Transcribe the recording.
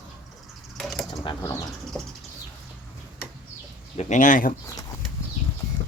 ทำการถอดออกมา เด็กง่ายๆครับ